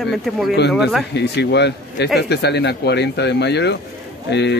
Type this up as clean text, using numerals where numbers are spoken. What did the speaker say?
Moviendo, ¿verdad? Es igual, estas te salen a 40 de mayoreo.